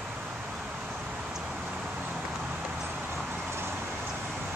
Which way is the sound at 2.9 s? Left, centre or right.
Right.